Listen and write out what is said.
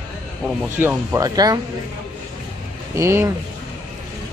Promoción por acá. Y